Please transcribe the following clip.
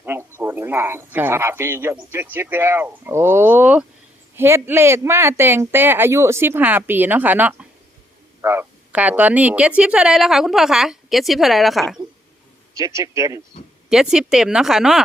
สูตรนี้มา ค่ะ 15 ปี เยี่ยม 70 แล้ว โอ้ เฮ็ดเลขมาตั้งแต่อายุ 15 ปีเนาะค่ะเนาะ ครับ ค่ะ ตอนนี้ 70 เท่าใดแล้วค่ะ คุณพ่อคะ 70 เท่าใดแล้วค่ะ 70 เต็ม 70 เต็มเนาะค่ะเนาะ